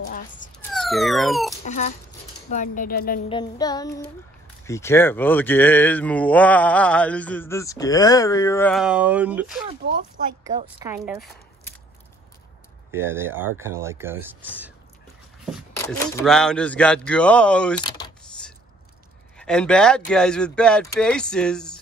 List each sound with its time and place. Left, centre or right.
0.6 s speech: centre
1.6 s a woman's voice: centre
3.3 s child singing: centre
4.6 s speech: centre
9.7 s speech: right
10.4 s speech: centre
12.9 s speech: centre
15.7 s speech: centre